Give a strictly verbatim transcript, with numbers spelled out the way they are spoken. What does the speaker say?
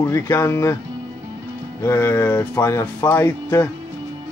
Hurricane, eh, Final Fight.